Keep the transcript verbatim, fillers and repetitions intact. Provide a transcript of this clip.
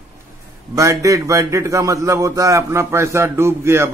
Bad debt, bad debt का मतलब होता है अपना पैसा डूब गया।